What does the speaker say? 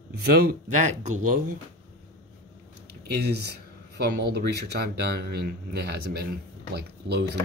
Though that glow is, from all the research I've done, I mean, it hasn't been like loads and